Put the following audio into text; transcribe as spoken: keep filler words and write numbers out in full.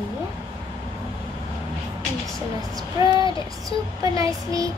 I'm just gonna spread it super nicely.